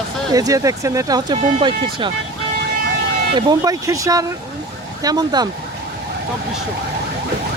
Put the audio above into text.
এই যে দেখছেন, এটা হচ্ছে বোম্বাই খিরসা। এই বোম্বাই খিরসার কেমন দাম? 2400।